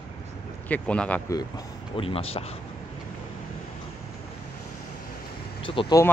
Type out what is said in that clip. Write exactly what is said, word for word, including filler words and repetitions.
結構長くおりました。ちょっと遠回